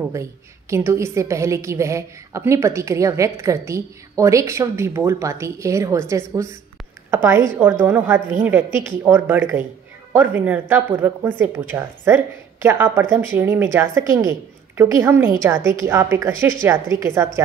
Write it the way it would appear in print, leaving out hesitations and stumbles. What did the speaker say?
हो गई। किंतु इससे पहले कि वह अपनी प्रतिक्रिया व्यक्त करती और एक शब्द भी बोल पाती, एयर होस्टेस उस अपाहिज और दोनों हाथ विहीन व्यक्ति की ओर बढ़ गई और विनम्रतापूर्वक उनसे पूछा, सर, क्या आप प्रथम श्रेणी में जा सकेंगे? क्योंकि हम नहीं चाहते कि आप एक अशिष्ट यात्री के साथ।